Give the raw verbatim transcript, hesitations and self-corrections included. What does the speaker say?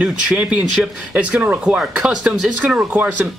New championship. It's going to require customs. It's going to require some